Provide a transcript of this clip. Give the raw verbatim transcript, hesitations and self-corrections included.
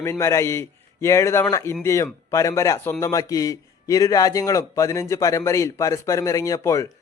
ചാമ്പ്യന്മാരായി. ഏഴ് തവണ ഇന്ത്യയും പരമ്പര സ്വന്തമാക്കി. ഇരു രാജ്യങ്ങളും പതിനഞ്ച് പരമ്പരയിൽ പരസ്പരം ഇറങ്ങിയപ്പോൾ.